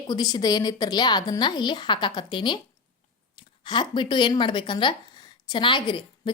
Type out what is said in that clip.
ಕುದಿಸಿದ ಏನಿತ್ತಿರಲಿ ಅದನ್ನು ಇಲ್ಲಿ ಹಾಕಾಕತ್ತೀನಿ. ಹಾಕಿಬಿಟ್ಟು ಏನು ಮಾಡ್ಬೇಕಂದ್ರೆ ಚೆನ್ನಾಗಿರಿ.